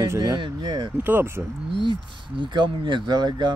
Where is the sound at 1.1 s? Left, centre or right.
Right.